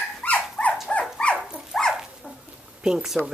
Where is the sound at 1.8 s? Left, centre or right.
Centre.